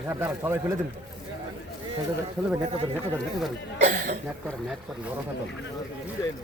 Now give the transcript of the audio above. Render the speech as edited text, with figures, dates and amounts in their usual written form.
দাঁড়ান, সবাই খুলে দিন। সবাই নেট করেন, নেট করেন, নেট করেন, নেট করেন, নেট করেন, বড়।